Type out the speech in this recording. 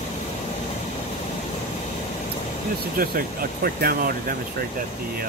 This is just a quick demo to demonstrate that the